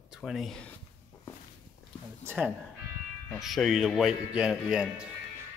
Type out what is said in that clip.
20, and a 10. I'll show you the weight again at the end.